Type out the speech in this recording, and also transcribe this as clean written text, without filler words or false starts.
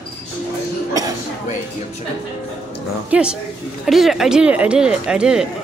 Wait, you have chicken? No. Yes, I did it, I did it, I did it, I did it.